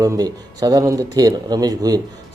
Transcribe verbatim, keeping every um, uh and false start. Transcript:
Kolambe, Sadanand Ther, Ramesh Bhoir.